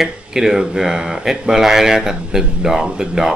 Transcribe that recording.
Cắt cái đường spline ra thành từng đoạn từng đoạn.